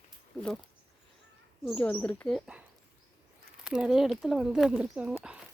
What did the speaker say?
இதோ இங்கே வந்திருக்கு. நிறைய இடத்துல வந்து வந்திருக்காங்க.